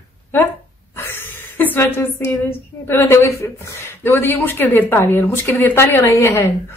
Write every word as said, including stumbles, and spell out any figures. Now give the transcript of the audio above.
ها سمعتوا السيدة؟ أنا دابا دابا هي المشكل ديال إيطاليا، المشكل ديال إيطاليا راه هي هذه.